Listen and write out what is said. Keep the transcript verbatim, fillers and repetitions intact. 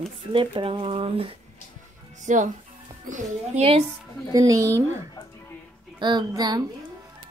Flip it on. So here's the name of them.